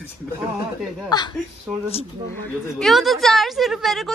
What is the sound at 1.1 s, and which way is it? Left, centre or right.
Speech, centre.